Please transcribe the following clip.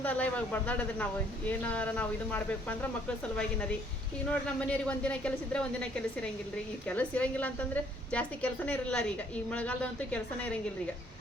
ಅಲ್ಲ ಇವಾಗ ಬಡ್ದಾಡೋದ್ರಿ ನಾವು. ಏನಾರ ನಾವು ಇದು ಮಾಡ್ಬೇಕಪ್ಪ ಅಂದ್ರೆ ಮಕ್ಳ ಸಲುವಾಗಿನ ರೀ. ಈಗ ನೋಡ್ರಿ, ನಮ್ಮ ಮನೆಯವ್ರಿಗೆ ಒಂದಿನ ಕೆಲಸ ಇದ್ರೆ ಒಂದಿನ ಕೆಲಸ ಇರಂಗಿಲ್ಲ ರೀ. ಈಗ ಕೆಲಸ ಇರಂಗಿಲ್ಲ ಅಂತಂದ್ರೆ ಜಾಸ್ತಿ ಕೆಲಸನೇ ಇರಲ್ಲ ರೀ. ಈಗ ಮಳೆಗಾಲದಂತೂ ಕೆಲಸನೇ ಇರಂಗಿಲ್ಲ ರೀ ಈಗ.